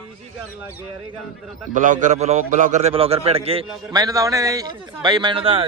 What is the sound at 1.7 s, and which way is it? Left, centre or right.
A man's voice, right.